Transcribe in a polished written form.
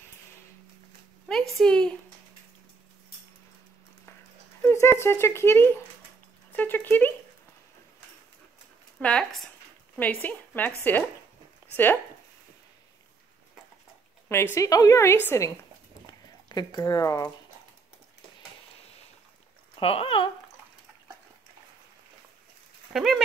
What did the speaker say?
Macy. Who's that? Is that your kitty? Is that your kitty? Max. Macy. Max, sit. Sit. Macy. Oh, you're already sitting. Good girl. Uh-uh. Come here,